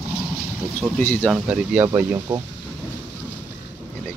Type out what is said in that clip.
तो छोटी सी जानकारी दिया भाइयों को।